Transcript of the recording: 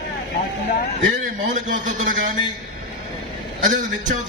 దేని మౌలిక వసతులు కానీ, అదే నిత్యావసర.